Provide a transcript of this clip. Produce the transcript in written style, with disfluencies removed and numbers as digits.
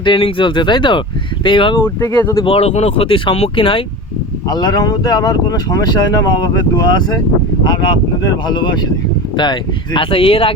Training চলছে, তাই তো? তো এইভাবে উঠতে গিয়ে যদি বড় কোনো ক্ষতির সম্মুখীন হয়? আল্লাহর রহমতে আমার কোনো সমস্যা হয় না, মা বাপের দোয়া আছে আর আপনাদের ভালোবাসে। তাই? জি। আচ্ছা, এর আগে।